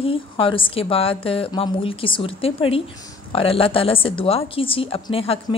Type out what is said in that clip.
और उसके बाद मामूल की सूरतें पढ़ी और अल्लाह ताला से दुआ कीजिए अपने हक़ में।